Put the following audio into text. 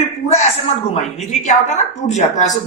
पूरा ऐसे मत घुमाइए, नहीं तो क्या होता है ना, टूट जाता है, ऐसे।